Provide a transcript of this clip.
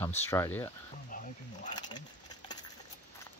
Come straight out. I'm hoping will happen.